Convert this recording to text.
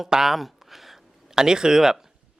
ตาม อันนี้คือแบบ